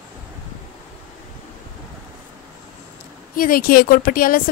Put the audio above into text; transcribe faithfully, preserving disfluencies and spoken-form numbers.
ये देखिए एक और पटियाला।